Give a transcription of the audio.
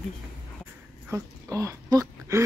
Look, oh, look.